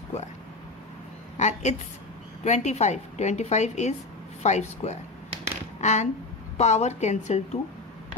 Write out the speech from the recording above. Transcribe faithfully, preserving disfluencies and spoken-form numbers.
Square, and it's twenty-five. twenty-five is five square, and power cancel to.